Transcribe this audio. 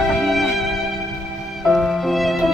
Pahinga.